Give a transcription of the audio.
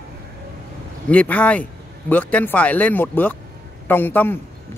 Nhịp 2, bước chân phải lên một bước, trọng tâm.